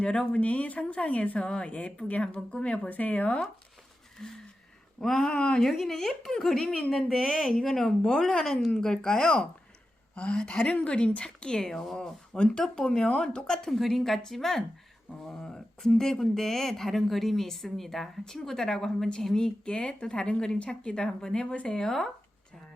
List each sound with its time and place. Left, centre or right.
0.0 s speech: left
4.2 s speech: centre
10.6 s speech: left; by 22.1 s centre